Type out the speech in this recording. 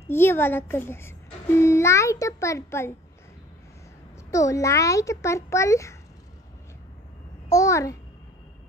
ये वाला colour light purple, तो लाइट पर्पल और।